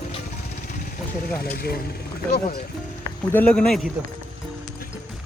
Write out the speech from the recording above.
उशीर झाला जेवण. उद्या लग्न आहे तिथं.